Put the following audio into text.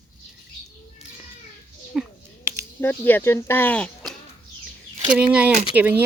รถเหยียบจนแตก เก็บยังไงอ่ะ เก็บอย่างนี้